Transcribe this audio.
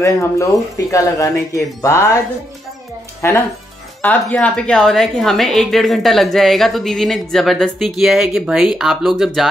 हम लोग टीका लगाने के बाद, है ना, अब यहाँ पे क्या हो रहा है कि हमें 1-1.5 घंटा लग जाएगा। तो दीदी ने जबरदस्ती किया है कि भाई आप लोग जब जा